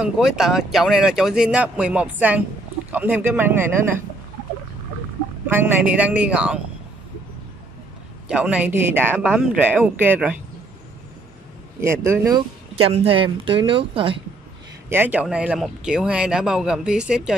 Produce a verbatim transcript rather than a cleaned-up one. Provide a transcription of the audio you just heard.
Cuối tờ chậu này là chậu zin đó, mười một xăng, cộng thêm cái măng này nữa nè. Măng này thì đang đi ngọn. Chậu này thì đã bám rễ ok rồi. Về tưới nước, chăm thêm, tưới nước thôi. Giá chậu này là một triệu hai đã bao gồm phí ship cho.